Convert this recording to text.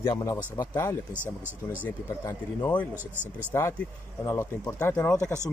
Crediamo nella vostra battaglia, pensiamo che siete un esempio per tanti di noi, lo siete sempre stati, è una lotta importante, è una lotta che assomiglia.